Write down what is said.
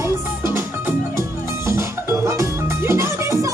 You know this.